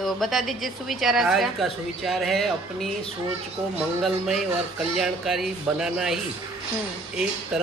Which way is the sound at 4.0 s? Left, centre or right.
Centre.